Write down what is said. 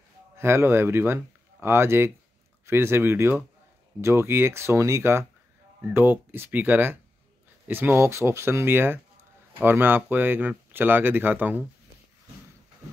Hello everyone, आज एक फिर से वीडियो जो कि एक सोनी का डॉक स्पीकर है। इसमें ऑक्स ऑप्शन भी है और मैं आपको एक मिनट चला के दिखाता हूँ।